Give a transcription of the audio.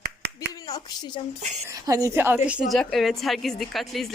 Birbirini alkışlayacağım. Hanife alkışlayacak. Evet, herkes dikkatli izle.